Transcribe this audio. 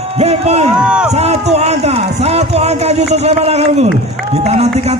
Game point, satu angka Yusuf Sleman akan unggul. Kita nantikan.